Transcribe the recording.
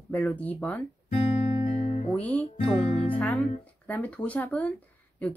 멜로디 2번 5, 2, 동 3. 그 다음에 도샵은 여기.